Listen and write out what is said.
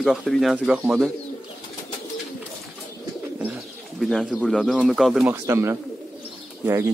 Qalxdı, bir dənəsi qalxmadı. Elə bir dənəsi buradadır. Onu qaldırmaq istəmirəm. Yəqin.